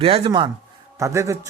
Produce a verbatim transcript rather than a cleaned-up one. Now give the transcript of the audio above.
বিরাজমান, তাদেরকে।